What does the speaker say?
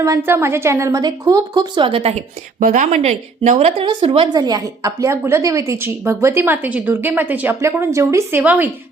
सर्वांचं माझ्या चॅनलमध्ये खूप खूप स्वागत आहे. बघा मंडळी, नवरात्राला सुरुवात झाली आहे. आपल्या कुलदेवतेची, भगवती मातेची, दुर्गे मातेची आपल्याकडून जेवढी सेवा होईल.